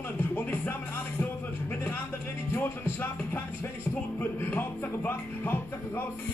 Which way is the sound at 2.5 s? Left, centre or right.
Left.